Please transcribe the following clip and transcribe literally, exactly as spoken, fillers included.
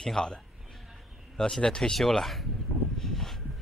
挺好的。然后现在退休了。